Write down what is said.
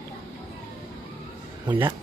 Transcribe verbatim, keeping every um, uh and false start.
Mula.